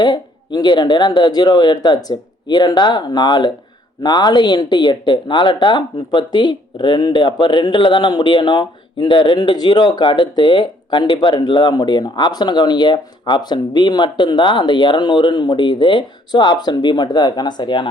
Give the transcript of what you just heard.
இங்கே 2, ஏன்னா இந்த 0 எடுத்தாச்சு. இரண்டா 4, 4 இன்ட்டு 8, 4 எட்டா 32. அப்போ 2ல் தானே முடியணும். இந்த 2 ஜீரோவுக்கு அடுத்து கண்டிப்பாக 2ல் தான் முடியணும். ஆப்ஷனை கவனிங்க, ஆப்ஷன் பி மட்டும்தான் அந்த 200ன்னு முடியுது. So option B மட்டும்தான் அதுக்கான சரியான.